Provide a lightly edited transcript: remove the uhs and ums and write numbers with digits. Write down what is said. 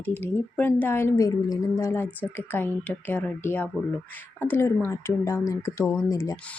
ഇനിയിപ്പോഴെന്തായാലും വരില്ല. ഇനി എന്തായാലും ഹജ്ജൊക്കെ കഴിഞ്ഞിട്ടൊക്കെ റെഡിയാവുള്ളൂ. അതിലൊരു മാറ്റം ഉണ്ടാവുമെന്ന് എനിക്ക് തോന്നുന്നില്ല.